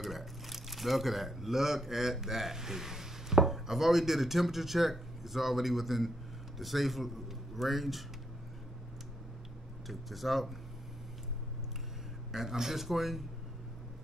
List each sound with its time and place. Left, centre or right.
0.0 s a man's voice: centre
9.8 s speech: centre
12.3 s speech: centre